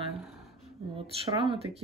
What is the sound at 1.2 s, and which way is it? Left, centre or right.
Speech, centre.